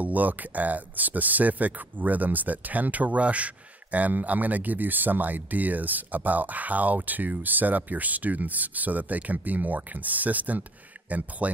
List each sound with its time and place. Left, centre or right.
0.0 s speech: right